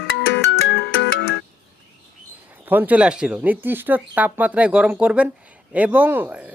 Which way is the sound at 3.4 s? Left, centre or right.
Right.